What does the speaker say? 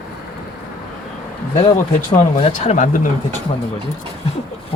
내가 뭐 대충 하는 거냐? 차를 만든 놈이 대충 만든 거지.